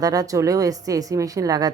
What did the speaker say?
দাদারা চলেও এসছে এসি মেশিন লাগাতে।